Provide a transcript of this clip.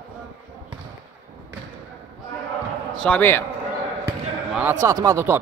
Sabir. Bana çatmadı top.